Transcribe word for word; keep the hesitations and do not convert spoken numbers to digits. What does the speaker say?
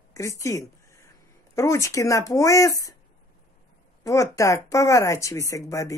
Кристин, ручки на пояс. Вот так, поворачивайся к бабе.